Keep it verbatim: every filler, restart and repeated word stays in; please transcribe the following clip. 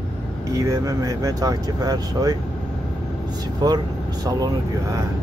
İ V M Mehmet Akif Ersoy Spor Salonu diyor ha.